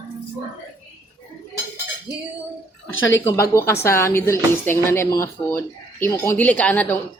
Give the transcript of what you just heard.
Actually, kung bago ka sa Middle East, tingnan na yung mga food. Imo kung dili ka ana dong.